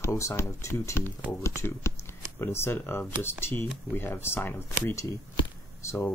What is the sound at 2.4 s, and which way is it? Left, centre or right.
Speech, left.